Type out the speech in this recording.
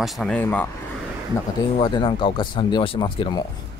ましたね、今。なんか電話でなんかお客さんに電話してますけども。